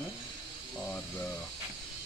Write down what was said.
और।